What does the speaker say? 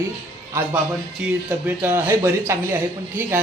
आज बाबांची तब्येत आहे बरी, चांगली आहे, पण ठीक आहे.